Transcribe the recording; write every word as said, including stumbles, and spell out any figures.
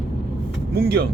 문경.